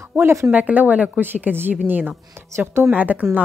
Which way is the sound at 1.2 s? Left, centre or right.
Right.